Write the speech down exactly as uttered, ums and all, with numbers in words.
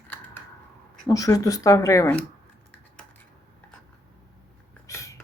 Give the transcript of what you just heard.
Ну, щось до ста гривень.